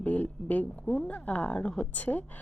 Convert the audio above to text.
বেগুন আর হচ্ছে।